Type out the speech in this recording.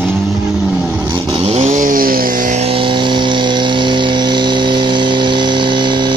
(no speech)